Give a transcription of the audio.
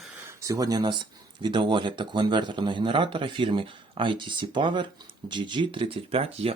Сьогодні у нас відеоогляд такого інверторного генератора фірми ITC Power GG35EA.